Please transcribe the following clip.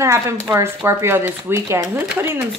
Happen for Scorpio this weekend? Who's putting themselves